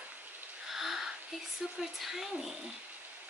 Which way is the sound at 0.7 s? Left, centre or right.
Centre.